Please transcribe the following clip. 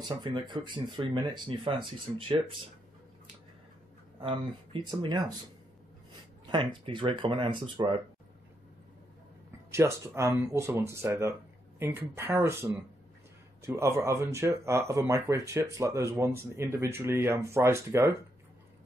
Something that cooks in 3 minutes and you fancy some chips, eat something else. Thanks. Please rate, comment and subscribe. Just also want to say that in comparison to other microwave chips, like those ones individually fries to go,